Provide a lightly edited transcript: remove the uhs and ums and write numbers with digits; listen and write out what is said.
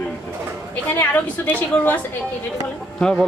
এখানে আরো কিছু দেশি গরু আছে, কি রেডি বলেন? হ্যাঁ।